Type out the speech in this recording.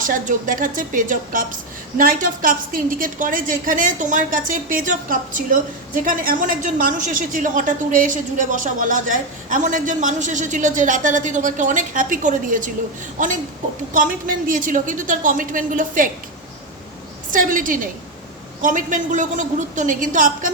আসার যোগ দেখাচ্ছে। Page of cups, knight of কাপসকে indicate করে, যেখানে তোমার কাছে page of cup ছিল, যেখানে এমন একজন মানুষ এসেছিল, হঠাৎ উড়ে এসে জুড়ে বসা বলা যায়, এমন একজন মানুষ এসেছিল যে রাতারাতি তোমাকে অনেক হ্যাপি করে দিয়েছিল, অনেক কমিটমেন্ট দিয়েছিল, কিন্তু তার কমিটমেন্টগুলো ফেক, স্টেবিলিটি নেই, কমিটমেন্টগুলোর কোনো গুরুত্ব নেই। কিন্তু আপকামিং।